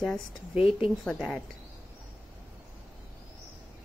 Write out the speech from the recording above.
Just waiting for that.